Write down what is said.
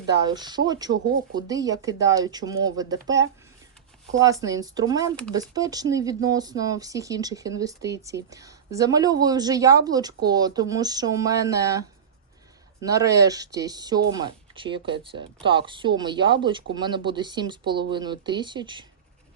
Кидаю, що, чого, куди я кидаю, чому ОВДП. Класний інструмент, безпечний відносно всіх інших інвестицій. Замальовую вже яблучко, тому що у мене нарешті сьоме, чи яке це? Так, сьоме яблучко, у мене буде 7,5 тисяч.